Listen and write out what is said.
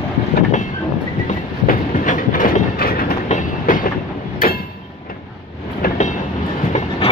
(no speech)